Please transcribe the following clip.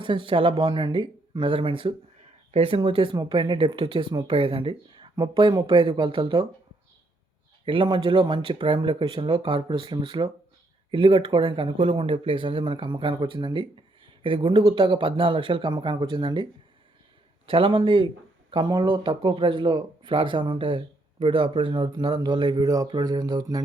చాలా బాగుందండి. Measurements facing వచ్చేసి 30 అండి, డెప్త్ వచ్చేసి 35 అండి. 30 35 కొలతలతో ఇళ్ల మధ్యలో మంచి ప్రైమ్ లొకేషన్లో కార్పొరేషన్ లిమిట్స్లో ఇల్లు కట్టుకోవడానికి అనుకూలంగా ఉండే ప్లేస్ అనేది మనకు అమ్మకానికి వచ్చిందండి. ఇది గుండు గుత్తాగా 14 లక్షలకు అమ్మకానికి వచ్చిందండి. చాలామంది ఖమ్మంలో తక్కువ ప్రైస్లో ఫ్లాట్స్ ఏమైనా ఉంటే వీడియో అప్లోడ్ అవుతున్నారు. అందువల్ల ఈ వీడియో అప్లోడ్ చేయడం జరుగుతుందండి.